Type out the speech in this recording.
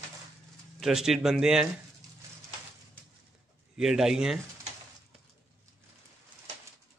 Trusted बंदे हैं, ये डाई हैं।